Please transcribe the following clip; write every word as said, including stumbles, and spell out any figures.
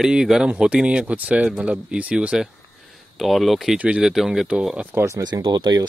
गाड़ी गर्म होती नहीं है खुद से, मतलब ई सी यू से, तो और लोग खींच वीच देते होंगे तो of course missing तो होता ही है।